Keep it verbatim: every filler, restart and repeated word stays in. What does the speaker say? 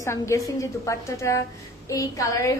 I'm guessing যে দুপাট্টাটা এই কালারের।